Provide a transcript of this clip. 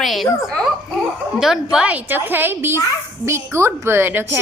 Friend. Don't bite, okay? Be good bird, okay?